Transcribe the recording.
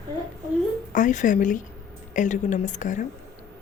Hi family, ಎಲ್ರಿಗೂ ನಮಸ್ಕಾರ.